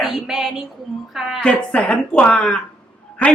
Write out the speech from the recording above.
แม่นี่คุ้มค่า 700,000กว่า